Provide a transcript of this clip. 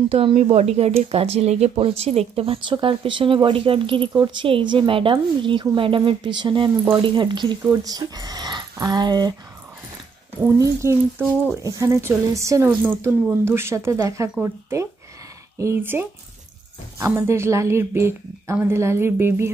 তো আমি বডিগার্ডের কাজে লেগে পড়েছি। দেখতে পাচ্ছ কার পিছনে বডিগার্ডগিরি করছি? এই যে ম্যাডাম, রিহু ম্যাডামের পিছনে আমি বডিগার্ডগিরি করছি। আর উনি কিন্তু এখানে চলে এসেছেন ওর নতুন বন্ধুর সাথে দেখা করতে। এই যে আমাদের লালির বেবি।